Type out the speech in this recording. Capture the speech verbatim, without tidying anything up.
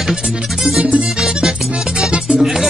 Ese